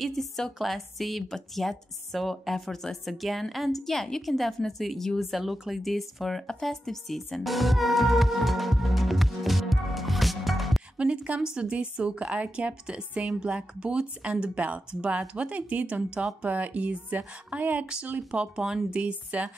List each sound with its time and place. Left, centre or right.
0.0 s a woman's voice: centre
6.6 s music: centre
11.0 s a woman's voice: right
18.3 s a woman's voice: centre